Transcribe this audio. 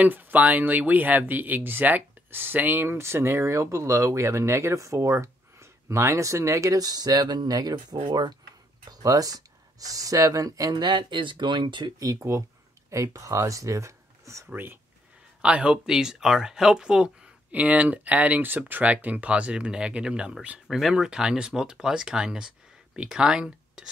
And finally, we have the exact same scenario below. We have a negative 4 minus a negative 7, negative 4 plus 7, and that is going to equal a positive 3. I hope these are helpful in adding, subtracting positive and negative numbers. Remember, kindness multiplies kindness. Be kind.